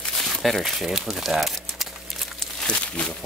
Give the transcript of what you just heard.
Better shape. Look at that. It's just beautiful.